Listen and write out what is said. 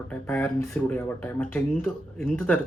പാരൻസിലൂടെ ആവട്ടെ, മറ്റെന്ത്.